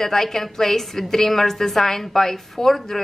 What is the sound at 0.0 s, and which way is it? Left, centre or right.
A woman's voice, centre.